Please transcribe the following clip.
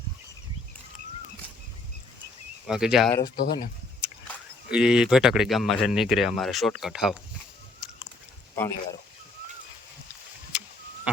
બાકી જે આ રસ્તો છે ને એ ભટકડી ગામમાં છે નીકળે અમારે શોર્ટકટ હાવ પાણીવાળો.